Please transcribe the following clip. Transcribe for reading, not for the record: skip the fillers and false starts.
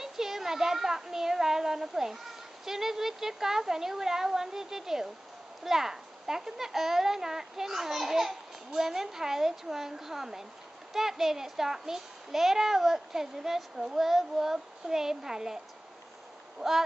Two, my dad bought me a ride on a plane. As soon as we took off, I knew what I wanted to do. Fly. Back in the early 1900s, women pilots were uncommon. But that didn't stop me. Later, I worked as a nurse for World War plane pilots. While